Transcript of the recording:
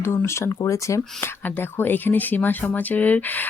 অনুষ্ঠান করেছে। আর দেখো এখানে সীমা সমাজের।